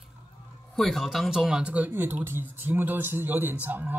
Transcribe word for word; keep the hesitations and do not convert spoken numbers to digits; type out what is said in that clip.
会考当中啊，这个阅读题题目都其实有点长哈。